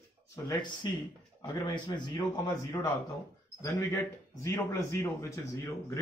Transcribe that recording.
So let's see, अगर मैं इसमें 0, 0 डालता हूं, then we get 0 plus 0 which is 0.